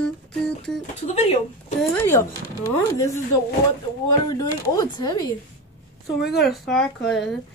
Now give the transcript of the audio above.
To the video. To the video. Oh, this is the what we're doing. Oh, it's heavy. So we're gonna start because.